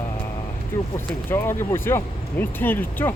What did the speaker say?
쭉 보세요. 저기 보세요. 뭉탱이도 있죠?